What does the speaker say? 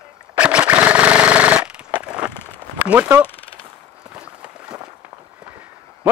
Muerto.